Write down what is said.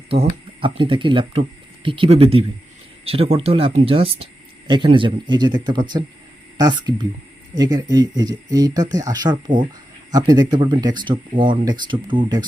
তো আপনি তাকে ল্যাপটপটি কীভাবে দিবেন সেটা করতে হলে আপনি জাস্ট এখানে যাবেন, এই যে দেখতে পাচ্ছেন টাস্ক ভিউ, এখানে এই যে এইটাতে আসার পর আপনি দেখতে পারবেন ডেস্কটপ 1, ডেস্কটপ 2,